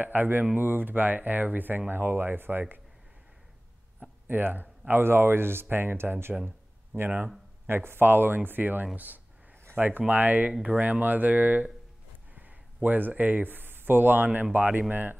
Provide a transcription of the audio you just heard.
I've been moved by everything my whole life. Like, yeah, I was always just paying attention, you know, like following feelings. Like my grandmother was a full-on embodiment.